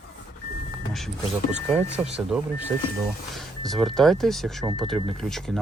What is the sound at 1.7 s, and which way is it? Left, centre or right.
Speech, centre.